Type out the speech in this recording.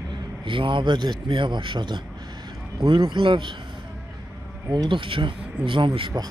Rağbet etmeye başladı. Kuyruklar oldukça uzamış bak.